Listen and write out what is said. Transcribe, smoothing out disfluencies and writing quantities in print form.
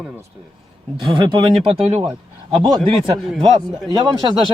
Стоять. Ви повинні патрулювати. Або Ми патрулюємо, дивіться, два. ми Я вам зараз даже.